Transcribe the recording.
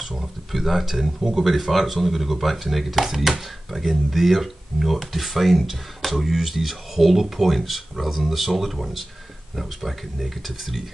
So I'll have to put that in. Won't go very far, it's only going to go back to negative 3. But again, they're not defined. So I'll use these hollow points rather than the solid ones. And that was back at negative 3.